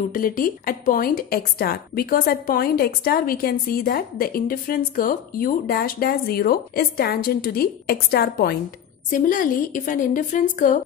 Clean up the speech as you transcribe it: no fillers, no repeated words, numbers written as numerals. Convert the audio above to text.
Utility at point x star, because at point x star we can see that the indifference curve u dash dash 0 is tangent to the x star point. Similarly, if an indifference curve